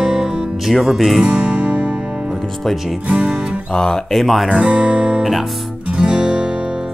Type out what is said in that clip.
G over B, or you can just play G, A minor, and F.